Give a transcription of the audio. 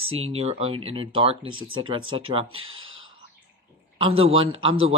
Seeing your own inner darkness, etc., etc. I'm the one.